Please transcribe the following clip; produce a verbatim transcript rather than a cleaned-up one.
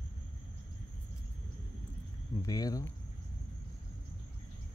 Vero.